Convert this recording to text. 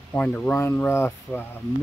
Wanting to run rough.